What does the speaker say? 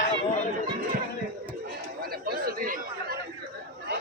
মানে।